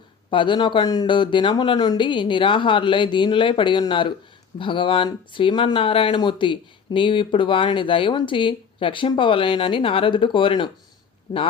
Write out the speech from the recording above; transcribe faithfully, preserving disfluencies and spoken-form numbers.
పదునొకండు దినముల నుండి నిరాహారులై దీనులై పడి ఉన్నారు. భగవాన్ శ్రీమన్నారాయణమూర్తి, నీవిప్పుడు వారిని దయ ఉంచి రక్షింపవలెనని నారదుడు కోరెను.